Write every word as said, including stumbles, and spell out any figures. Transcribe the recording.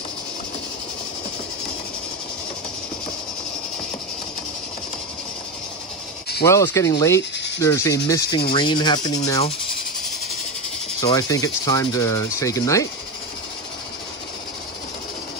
Well, it's getting late. There's a misting rain happening now. So I think it's time to say goodnight.